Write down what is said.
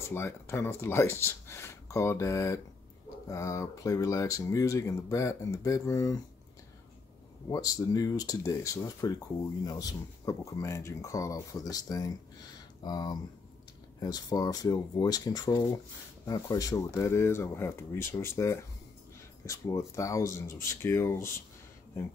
Turn off the lights, call dad, play relaxing music in the bedroom. What's the news today? So that's pretty cool. You know, some couple commands you can call out for this thing. Has far field voice control. Not quite sure what that is. I will have to research that. Explore thousands of skills.